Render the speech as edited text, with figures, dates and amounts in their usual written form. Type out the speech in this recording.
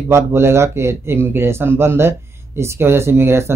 बात बोलेगा कि इमिग्रेशन बंद है, इसकी वजह से इमिग्रेशन।